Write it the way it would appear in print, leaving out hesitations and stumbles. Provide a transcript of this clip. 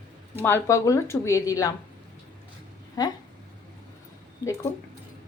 মালপোয়াগুলো চুবিয়ে দিলাম। হ্যাঁ, দেখুন।